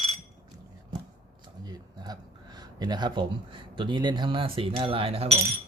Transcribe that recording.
สองยืนนะครับ เห็นนะครับผม ตัวนี้เล่นทั้งหน้าสีหน้าลายนะครับผม